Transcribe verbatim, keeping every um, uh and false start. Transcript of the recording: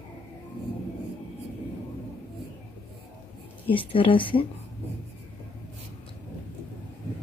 इस तरह से।